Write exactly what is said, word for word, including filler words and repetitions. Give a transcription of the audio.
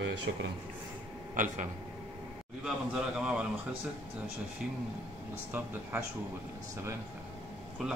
شكرا، الف هنا. دي بقى منظرها يا جماعة بعد ما خلصت، شايفين الاستافد الحشو والسبانخ كل.